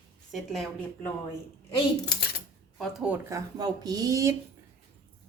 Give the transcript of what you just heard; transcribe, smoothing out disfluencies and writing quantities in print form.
เสร็จแล้วเรียบร้อย เอ้ย ขอโทษค่ะเว้าผิด